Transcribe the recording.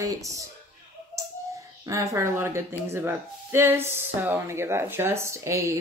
I've heard a lot of good things about this, so I'm gonna give that just a